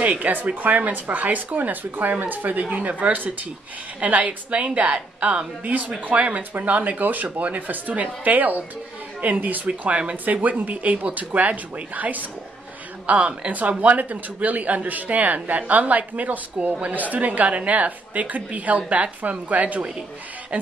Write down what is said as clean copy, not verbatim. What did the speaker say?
Take as requirements for high school and as requirements for the university. And I explained that these requirements were non-negotiable, and if a student failed in these requirements, they wouldn't be able to graduate high school. And so I wanted them to really understand that unlike middle school, when a student got an F, they could be held back from graduating. And